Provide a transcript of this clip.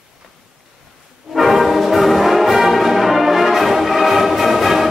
(no speech)